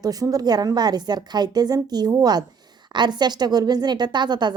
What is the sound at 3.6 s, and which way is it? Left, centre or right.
Speech, right.